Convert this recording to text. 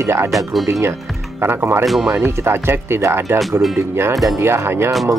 Tidak ada groundingnya. Karena kemarin rumah ini kita cek tidak ada groundingnya dan dia hanya.